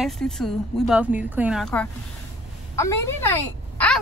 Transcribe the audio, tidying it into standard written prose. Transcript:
Nasty too. We both need to clean our car. I mean, it ain't.